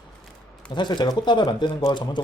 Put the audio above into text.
사실 제가 꽃다발 만드는 걸 전문적으로.